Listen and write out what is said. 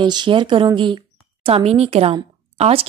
Share करूँगी। सामीन कराम, आज।